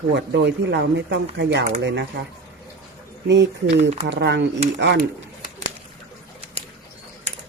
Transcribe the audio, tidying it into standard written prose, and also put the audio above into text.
ขวดโดยที่เราไม่ต้องเขย่าเลยนะคะ นี่คือพลังอีออน